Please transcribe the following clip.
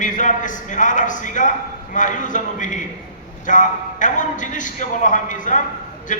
মিজান ইসমে আলার সিগা মা ইউজানু বিহি, যা এমন জিনিসকে বলা হয় মিজান।